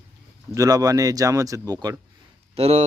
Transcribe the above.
जुलाबाने जामच आहेत बोकड. तर.